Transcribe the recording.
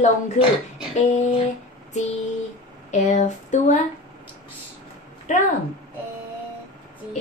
ลงคือ A G F ตัว เริ่ม A G.